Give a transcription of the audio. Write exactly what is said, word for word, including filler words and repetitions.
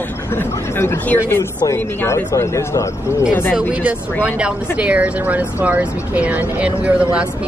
And we could hear him screaming out his window. That's not cool. And so, so we just, just run down the stairs and run as far as we can, and we were the last people.